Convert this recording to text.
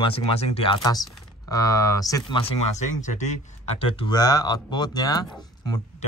Masing-masing di atas seat masing-masing. Jadi ada dua outputnya. Kemudian.